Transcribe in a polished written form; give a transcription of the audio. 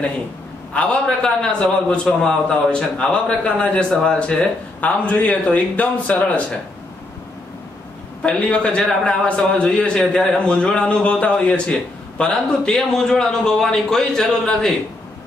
નહીં? આવા પ્રકારના સવાલ પૂછવામાં આવતા હોય છે. આવા પ્રકારના જે સવાલ છે, આમ જોઈએ તો એકદમ સરળ છે. પહેલી વખત જ્યારે આપણે આવા સવાલ જોઈએ છીએ ત્યારે મૂંઝવણ અનુભવતા હોઈએ છીએ, પરંતુ તે મૂંઝવણ અનુભવવાની કોઈ જરૂર નથી.